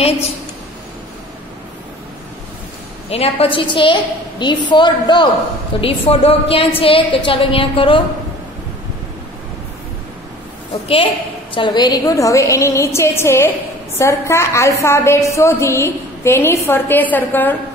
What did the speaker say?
H. એના પછી છે D four dog. તો D four dog ક્યાં છે? તો ચાલો, અહીંયા કરો. ઓકે, ચાલો, વેરી ગુડ. હવે એની નીચે છે, સરખા આલ્ફાબેટ શોધી તેની ફરતે સર્કલ.